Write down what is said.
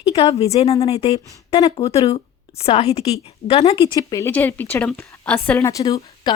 ఇక విజయనందన్ అయితే తన కూతురు సాహితికి ఘనకిచ్చి పెళ్లి జరిపించడం అస్సలు నచ్చదు.